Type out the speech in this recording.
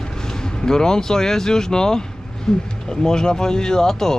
Gorąco jest już, no. Można powiedzieć lato.